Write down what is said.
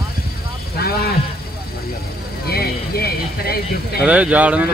शाबाश। ये इस तरह ही झुकते हैं। अरे झाड़ में।